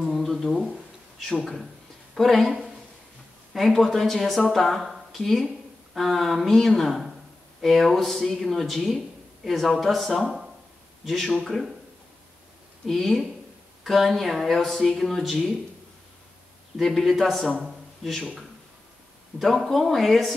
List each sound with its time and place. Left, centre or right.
0.0 s a sound: centre
1.4 s speech: centre
3.5 s speech: centre
10.2 s speech: centre
11.1 s speech: centre
12.8 s speech: centre
16.8 s speech: centre
19.3 s speech: centre